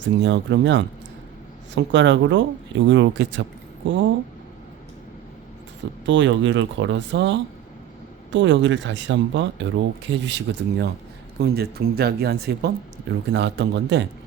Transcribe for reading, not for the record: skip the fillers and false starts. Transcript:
그러면 손가락으로 여기를 이렇게 잡고 또 여기를 걸어서 또 여기를 다시 한번 이렇게 해주시거든요. 그럼 이제 동작이 한 세 번 이렇게 나왔던 건데.